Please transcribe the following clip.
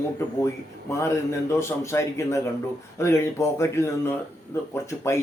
അങ്ങോട്ട് പോയി മാറി നിന്ന് എന്തോ സംസാരിക്കുന്ന കണ്ടു. അത് കഴിഞ്ഞ് പോക്കറ്റിൽ നിന്ന് കുറച്ച് പൈസ.